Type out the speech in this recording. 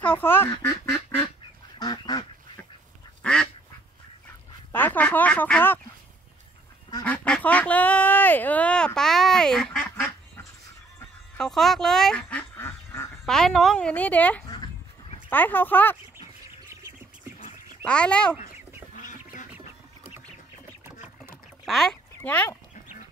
เข้าคอก ไปเข้าคอก เข้าคอก เข้าคอกเลย เออ ไป เข้าคอกเลย ไปน้องอยู่นี่เด้ ไปเข้าคอก ไปเร็ว ไป ย่าง